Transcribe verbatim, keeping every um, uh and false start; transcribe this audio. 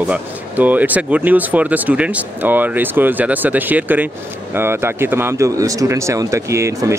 होगा। तो it's a good news for the students और इसको ज़्यादा से ज़्यादा शेयर करें ताकि तमाम जो स्टूडेंट्स हैं उन तक ये इन्फॉर्मेशन।